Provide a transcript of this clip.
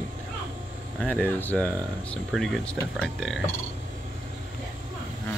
That is some pretty good stuff right there.